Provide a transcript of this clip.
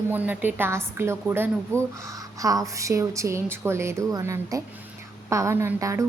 మొన్నటి టాస్క్లో కూడా నువ్వు హాఫ్ షేవ్ చేయించుకోలేదు అని అంటే పవన్ అంటాడు.